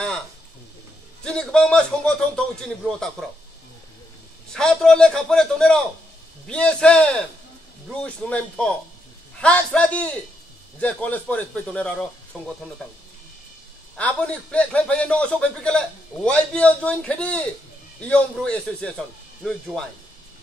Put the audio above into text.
Chini gbangma songothon tong chini Bru takhu rao. Satro lekha pore tongnai rao, BSM, Bru snungnai mthoh, hahsra di, je college pore pai tongnai rao aro songothon no tang. Abo ni pleh khlai phai ye no souhphai phi khe le YBA join khe di, Young Bru Association no join.